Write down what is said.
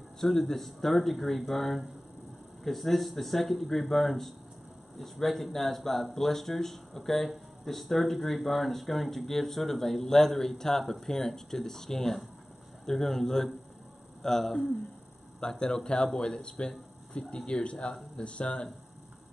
Sort of this third degree burn, because the second degree burns is recognized by blisters, okay? This third degree burn is going to give sort of a leathery type appearance to the skin. They're going to look like that old cowboy that spent 50 years out in the sun.